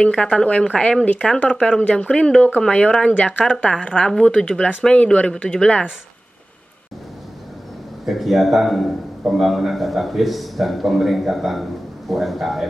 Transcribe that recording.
Pemeringkatan UMKM di kantor Perum Jamkrindo Kemayoran, Jakarta, Rabu 17 Mei 2017. Kegiatan pembangunan database dan pemeringkatan UMKM.